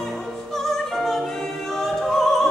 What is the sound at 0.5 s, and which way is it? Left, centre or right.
Opera, centre.